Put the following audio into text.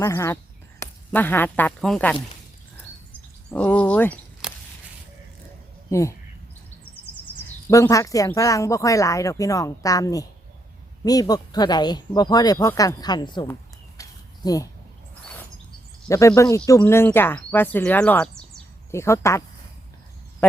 มาหาตัดของกัน โอ้ย นี่ เบิ่งผักเสียนฝรั่งบ่ค่อยหลายดอกพี่น้องตามนี่ มีบ่เท่าใดบ่พอได้พอกันขันสม นี่ เดี๋ยวไปเบิ่งอีกจุ่มหนึ่งจ้ะว่าสิเหลือหลอดที่เขาตัด ไป